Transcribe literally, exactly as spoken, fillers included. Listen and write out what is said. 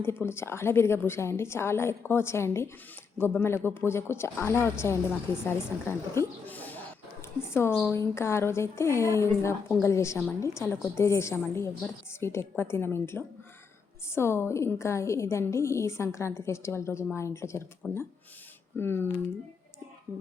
పూలు చాలా విరిగా పూసాయండి, చాలా ఎక్కువ వచ్చాయండి. గొబ్బెమ్మలకు పూజకు చాలా వచ్చాయండి మాకు ఈసారి సంక్రాంతికి. సో ఇంకా ఆ రోజైతే ఇంకా పొంగల్ చేసామండి, చాలా కొద్దిగా చేసామండి, ఎవరు స్వీట్ ఎక్కువ తినము ఇంట్లో. సో ఇంకా ఇదండి ఈ సంక్రాంతి ఫెస్టివల్ రోజు మా ఇంట్లో జరుపుకున్న.